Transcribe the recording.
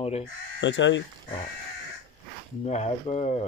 اچھا جی۔ ہاں۔ میں کہیا۔